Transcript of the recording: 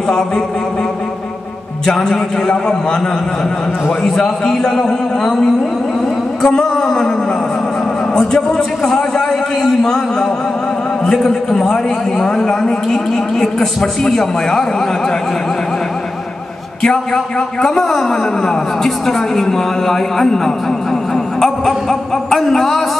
मुताबिक जानने के अलावा माना भी जाए। वइज़ा क़ील लहुम आमिनू कमा आमन अन्नास, और जब उनसे कहा जाए कि ईमान लाओ, लेकिन तुम्हारे ईमान लाने की एक कसवटी या मयार होना चाहिए। क्या? कमा आमन अन्नास, जिस तरह ईमान लाए अन्नास। अब अन्नास।